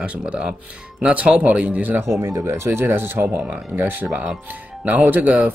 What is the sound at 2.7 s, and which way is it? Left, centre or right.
Speech, right.